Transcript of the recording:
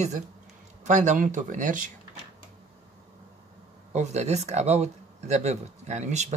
Find the moment of inertia of the disk about the pivot، يعني مش.